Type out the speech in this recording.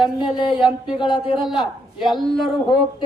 MLA MPಗಳದಿರಲ್ಲ, ಎಲ್ಲರೂ ಹೋಗ್ತೇವೆ.